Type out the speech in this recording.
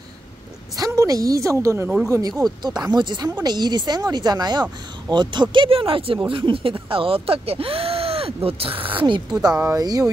3분의 2 정도는 올금이고 또 나머지 3분의 1이 쌩얼이잖아요. 어떻게 변할지 모릅니다. 어떻게. 너 참 이쁘다.